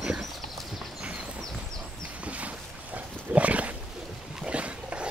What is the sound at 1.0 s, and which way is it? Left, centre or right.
Horse, centre.